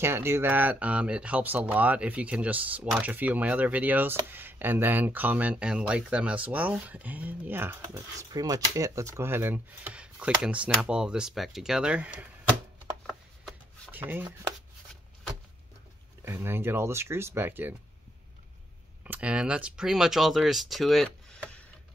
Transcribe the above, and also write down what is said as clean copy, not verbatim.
Can't do that, it helps a lot if you can just watch a few of my other videos and then comment and like them as well. And yeah, that's pretty much it. Let's go ahead and click and snap all of this back together. Okay. And then get all the screws back in. And that's pretty much all there is to it.